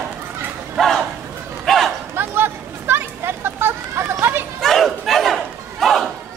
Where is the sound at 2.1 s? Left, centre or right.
Right.